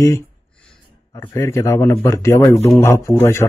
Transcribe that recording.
और फिर के था अपने भर दिया भाई डूंगा पूरा इसका।